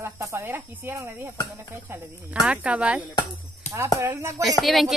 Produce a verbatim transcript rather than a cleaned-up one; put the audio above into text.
Las tapaderas que hicieron, le dije, ponerle fecha, le dije yo. Ah, cabal. Ah, pero es una Steven.